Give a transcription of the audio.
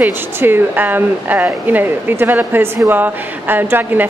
To the developers who are dragging their